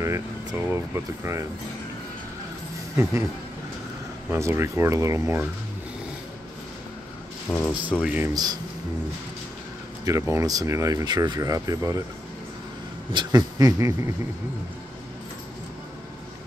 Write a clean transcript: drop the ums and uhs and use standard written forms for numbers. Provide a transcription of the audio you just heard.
Right? It's all over but the crying. Might as well record a little more. One of those silly games. Get a bonus and you're not even sure if you're happy about it.